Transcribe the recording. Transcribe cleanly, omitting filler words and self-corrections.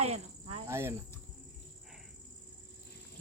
ఆయన.